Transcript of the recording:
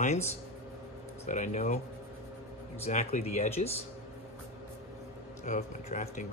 Lines so that I know exactly the edges of my drafting.